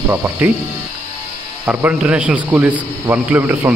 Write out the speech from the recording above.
Property. Urban International School is 1 kilometer from.